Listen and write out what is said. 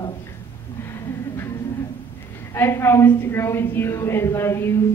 I promise to grow with you and love you.